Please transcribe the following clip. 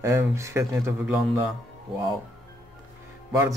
Świetnie to wygląda. Wow. Bardzo.